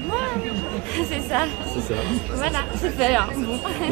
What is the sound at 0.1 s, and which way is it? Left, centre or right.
Speech, centre.